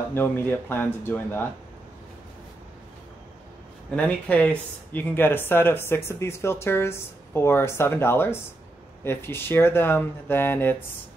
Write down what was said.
No immediate plans of doing that. In any case, you can get a set of 6 of these filters for $7. If you share them, then it's